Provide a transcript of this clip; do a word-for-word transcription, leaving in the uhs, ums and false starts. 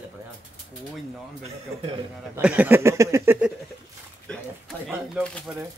Uy, no, hombre, tengo que caminar acá. Ey, loco, parece.